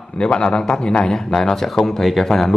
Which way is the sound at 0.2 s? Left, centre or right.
Left.